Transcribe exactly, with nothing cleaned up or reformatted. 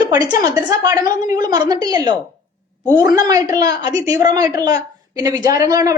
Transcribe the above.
പഠിച്ച മദ്രസ പാഠങ്ങളൊന്നും ഇവള് മറന്നിട്ടില്ലല്ലോ. പൂർണ്ണമായിട്ടുള്ള അതിതീവ്രമായിട്ടുള്ള പിന്നെ വിചാരങ്ങളാണ്.